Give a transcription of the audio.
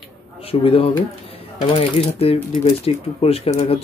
সুবিধা হবে এবং একই সাথে ডিভাইসটি একটু পরিষ্কার রাখার।